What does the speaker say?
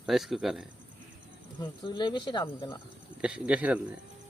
Rice কুকারে? চুলে বেশি রাঁধবে না। গ্যাসে রান্ধে।